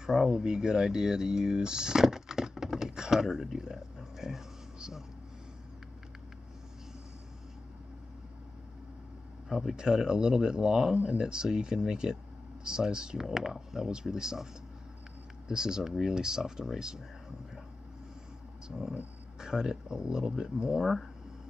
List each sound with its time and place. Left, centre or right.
0.0 s speech: centre
9.5 s speech: centre
18.7 s speech: centre
20.8 s speech: centre